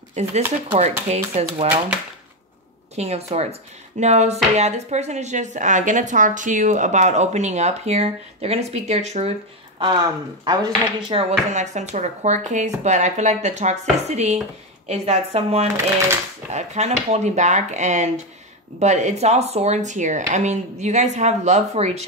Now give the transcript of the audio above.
Is this a court case as well? King of Swords. No, so yeah, this person is just going to talk to you about opening up here. They're going to speak their truth. I was just making sure it wasn't like some sort of court case, but I feel like the toxicity is that someone is kind of holding back, but it's all swords here. I mean, you guys have love for each